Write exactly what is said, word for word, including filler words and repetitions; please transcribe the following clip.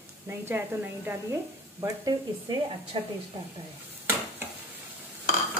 नहीं चाहे तो नहीं डालिए, बट इससे अच्छा टेस्ट आता है।